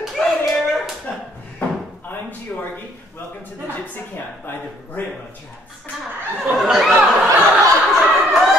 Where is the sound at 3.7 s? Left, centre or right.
Left.